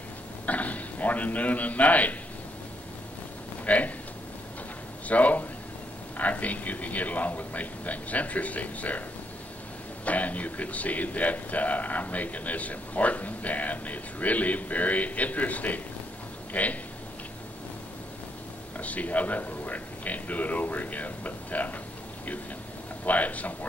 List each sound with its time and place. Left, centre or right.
0.5 s a man's voice: left
3.6 s speech: left
5.0 s a man's voice: left
10.0 s speech: left
18.8 s speech: left
23.0 s speech: left